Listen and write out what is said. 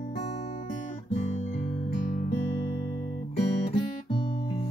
(no speech)